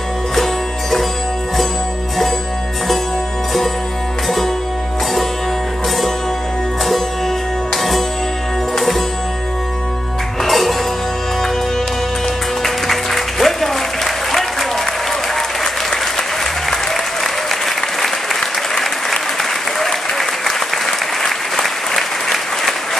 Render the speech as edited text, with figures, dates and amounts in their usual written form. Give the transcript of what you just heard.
Welcome. Thank you.